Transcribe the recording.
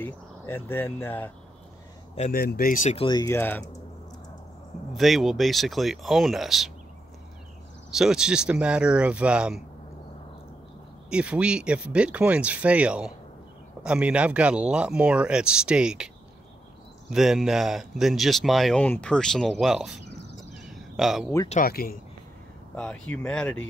And then basically they will basically own us. So it's just a matter of if Bitcoins fail, I mean, I've got a lot more at stake than just my own personal wealth. We're talking humanity.